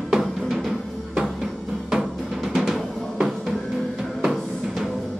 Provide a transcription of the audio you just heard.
(no speech)